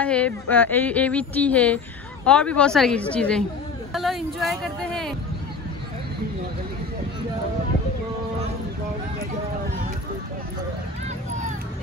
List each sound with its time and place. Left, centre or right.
0.0 s speech: centre